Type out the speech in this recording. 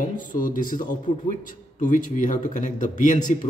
So this is the output to which we have to connect the BNC probe.